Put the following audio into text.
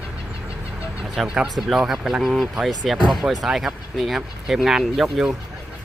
มาชมครับ10 ล้อครับกำลังถอยเสียบคอกโกยทรายครับนี่ครับทีมงานยกอยู่